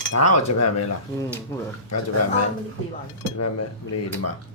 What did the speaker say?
ဒါတော့ဂျပန်ပဲလား။ อืมဟုတ်တယ်။ ငါဂျပန်ပဲ။ မလေးပါဘူး။ ဂျပန်ပဲမလေးဒီမှာ။